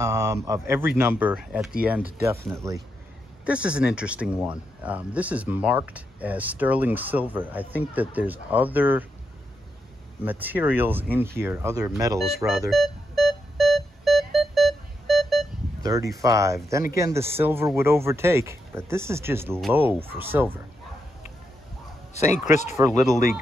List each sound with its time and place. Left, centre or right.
0.0 s speech: centre
10.2 s speech: centre
12.4 s synthesizer: centre
15.8 s speech: centre
22.5 s speech: left
23.1 s speech: centre